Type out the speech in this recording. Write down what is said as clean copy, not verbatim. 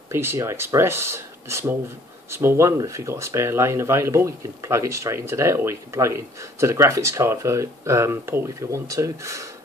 PCI Express, the small one. If you've got a spare lane available, you can plug it straight into there, or you can plug it into the graphics card port if you want to.